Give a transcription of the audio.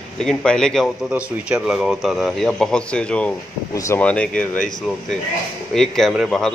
लेकिन पहले क्या होता था, स्विचर लगा होता था, या बहुत से जो उस ज़माने के रईस लोग थे एक कैमरे बाहर।